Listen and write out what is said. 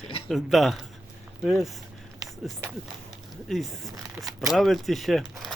Да. Ви і справитеся.